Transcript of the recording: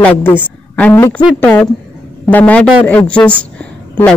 Like this. And liquid type, the matter exists like.